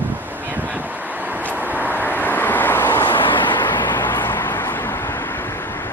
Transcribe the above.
แม่นมาก